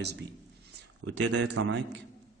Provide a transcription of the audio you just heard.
SP، وبالتالي ده يطلع معاك.